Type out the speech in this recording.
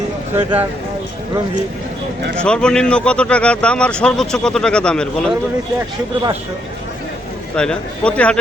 Sweater, লুঙ্গি। সর্বনিম্ন কত টাকা দাম আর সর্বোচ্চ কত টাকা দামের বলেন তো? সর্বনিম্ন 100 উপরে 500। তাই না? প্রতি হাটে।